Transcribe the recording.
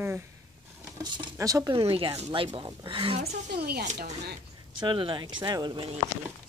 I was hoping we got light bulb. I was hoping we got donut. So did I, because that would have been easy.